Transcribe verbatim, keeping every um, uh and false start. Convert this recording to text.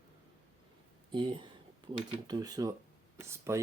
І потім то все спаяти.